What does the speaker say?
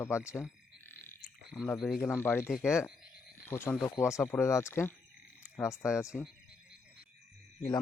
বাজছে। আমরা বেরিয়ে গেলাম বাড়ি থেকে। প্রচণ্ড কুয়াশা পড়ে আজকে, রাস্তায় আছি।